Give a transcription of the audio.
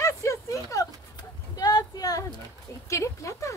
Gracias, hijo. Gracias. ¿Querés plata?